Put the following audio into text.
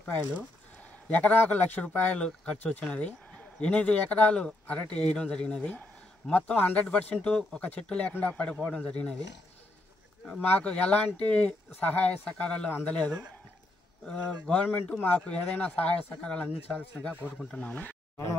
రూపాయలు ఎకరాకు 1,00,000 రూపాయలు ఖర్చు వచ్చినది. 8 ఎకరాలు అరటి వేయడం జరిగినది. మొత్తం 100% ఒక చెట్టు లేకుండా పడిపోవడం జరిగినది. మాకు ఎలాంటి సహాయ సహకారాలు అందలేదు. గవర్నమెంట్ మాకు ఏదైనా సహాయ సహకారాలు అందించాల్సిందిగా కోరుకుంటున్నాము.